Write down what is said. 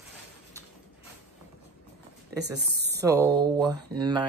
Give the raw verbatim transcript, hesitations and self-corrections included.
This is so nice.